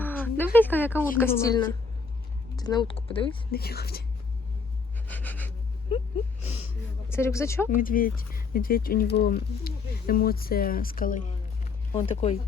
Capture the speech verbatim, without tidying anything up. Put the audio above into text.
Дивись, яка утка стильна. Ти на утку подивись. Це рюкзачок? Медведь. Медведь, у него эмоция скалы. Он такой.